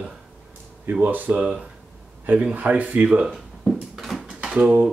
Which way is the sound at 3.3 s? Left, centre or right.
Centre.